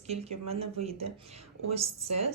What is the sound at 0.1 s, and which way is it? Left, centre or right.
Speech, centre.